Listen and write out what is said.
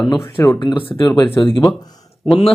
Unofficial voting റിസൾട്ടുകൾ പരിശോധിക്കുമ്പോൾ 1.